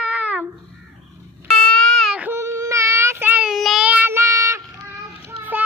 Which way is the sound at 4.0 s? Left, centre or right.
Right.